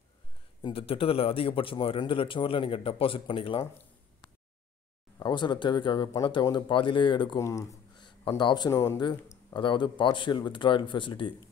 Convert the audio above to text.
இந்த திட்டத்தில் அதிகபட்சமாக 2 லட்சம் வரையிலும் நீங்கள் டெபாசிட் பண்ணிக்கலாம். அவசர தேவைக்காக பணத்தை வந்து பாதியிலே எடுக்கும் அந்த ஆப்ஷனை வந்து, அதாவது partial withdrawal facility.